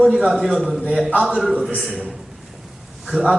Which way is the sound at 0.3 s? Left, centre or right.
Centre.